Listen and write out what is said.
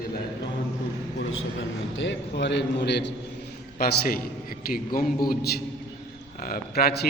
জেলায় রহনপুর পৌরসভার মধ্যে খোয়ারের মোড়ের পাশেই একটি গম্বুজ প্রাচীন।